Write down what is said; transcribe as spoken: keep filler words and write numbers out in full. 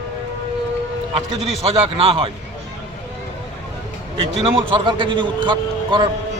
আজকে যদি সজাগ না হয়, এই তৃণমূল সরকারকে যদি উৎখাত করার।